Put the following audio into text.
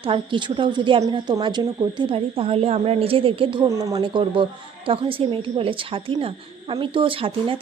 তার কিছুটাও যদি আমরা তোমার জন্য করতে পারি তাহলে আমরা নিজেদেরকে ধন্য মনে করব। তখন সেই মেয়েটি বলে, ছাতি না, আমি তো ছাতিনা।